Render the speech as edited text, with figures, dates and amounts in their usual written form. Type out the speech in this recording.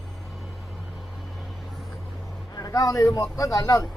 എടുക്കാൻ വന്ന ഇത് മൊത്തം കല്ലാണ്.